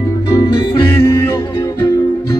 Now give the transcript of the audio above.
Muy frío.